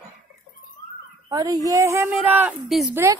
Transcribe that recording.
और ये है मेरा डिस्क ब्रेक।